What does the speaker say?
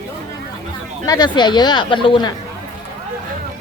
น่าจะเสียเยอะอะบอลลูนอะ